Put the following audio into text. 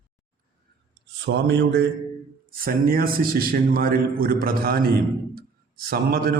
സ്വാമിയുടെ സന്യാസി ശിഷ്യന്മാരിൽ ഒരു പ്രധാനിയും സമ്മതനും.